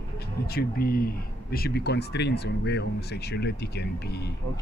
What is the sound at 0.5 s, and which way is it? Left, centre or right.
Speech, left.